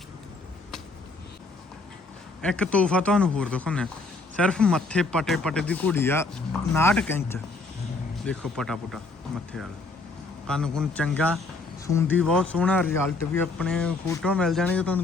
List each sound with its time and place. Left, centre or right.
2.4 s speech: centre
10.4 s speech: centre